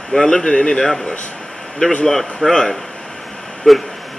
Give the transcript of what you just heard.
When I lived in Indianapolis, there was a lot of crime, but